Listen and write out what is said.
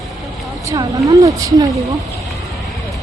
చాలా మంది వచ్చినారు. ఇగో.